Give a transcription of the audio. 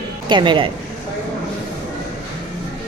ক্যামেরায়।